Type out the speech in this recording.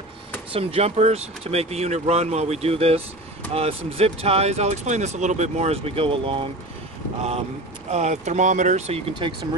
Some jumpers to make the unit run while we do this. Some zip ties. I'll explain this a little bit more as we go along. Thermometer so you can take some